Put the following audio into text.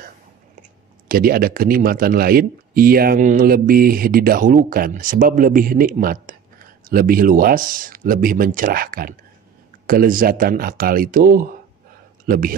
Jadi ada kenikmatan lain yang lebih didahulukan sebab lebih nikmat, lebih luas, lebih mencerahkan. Kelezatan akal itu lebih